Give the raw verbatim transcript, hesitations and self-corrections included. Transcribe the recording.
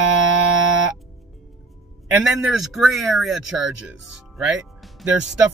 Uh, and then there's gray area charges, right? There's stuff